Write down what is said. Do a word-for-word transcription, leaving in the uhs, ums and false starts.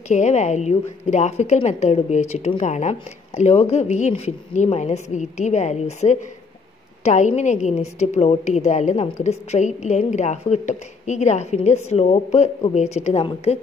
K value graphical method ഉപയോഗിച്ചിട്ടും കാണാം. Log V infinity minus V T values ടൈമിന് against plot ചെയ്താൽ നമുക്കൊരു straight line graph കിട്ടും. ഈ ഗ്രാഫിന്റെ സ്ലോപ്പ് ഉപയോഗിച്ചിട്ട് നമുക്ക്.